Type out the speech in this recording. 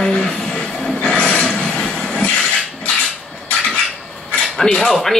I need health. I need.